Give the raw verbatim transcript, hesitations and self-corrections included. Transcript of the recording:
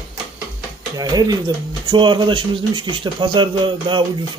Ya her yerde çoğu arkadaşımız demiş ki işte pazarda daha ucuz.